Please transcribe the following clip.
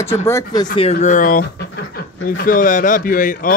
Got your breakfast here, girl. Let me fill that up. You ate all.